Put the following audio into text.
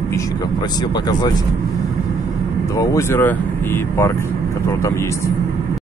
Подписчиков просил показать два озера и парк, который там есть.